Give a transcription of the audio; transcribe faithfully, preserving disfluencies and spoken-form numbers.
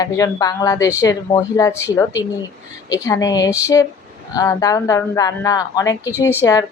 একজন বাংলাদেশের মহিলা ছিল, তিনি এখানে এসে দারুণ দারুণ রান্না অনেক কিছুই শেয়ার।